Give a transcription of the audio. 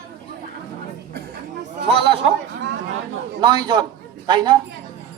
সোয়ালা সহ 9 জন, তাই না?